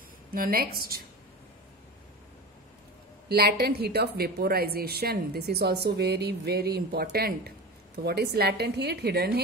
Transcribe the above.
Now next, latent heat of vaporization. This is also very, very important. So what is latent heat? Hidden